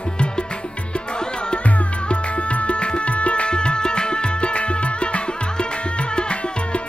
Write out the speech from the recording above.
(no speech)